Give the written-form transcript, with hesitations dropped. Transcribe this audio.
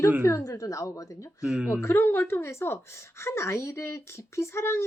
이런 표현들도 나오거든요. 그런 걸 통해서 한 아이를 깊이 사랑해.